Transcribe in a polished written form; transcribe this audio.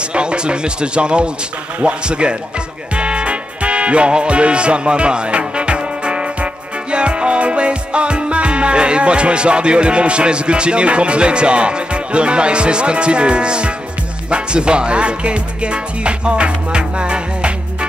Out to Mr. John Holt once again. You're always on my mind. You're always on my mind. Hey, much more the early motion is continue comes later. The niceness continues. Maxified. I can't get you off my mind.